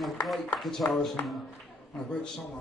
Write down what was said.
A great guitarist and a great songwriter.